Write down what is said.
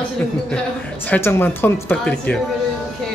하시는 건가요? 살짝만 턴 부탁드릴게요. 아, 지금 오케이.